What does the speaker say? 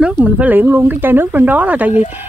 Nước mình phải luyện luôn cái chai nước lên đó là tại vì.